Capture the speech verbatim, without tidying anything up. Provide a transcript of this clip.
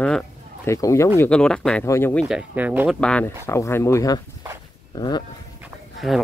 Đó. Thì cũng giống như cái lô đất này thôi nha quý anh chị, ngang bốn mét ba này, sâu hai mươi ha. Đó. Hai.